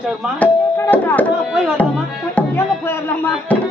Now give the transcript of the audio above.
போய் வரலாமா? எங்க போயிடலாமா?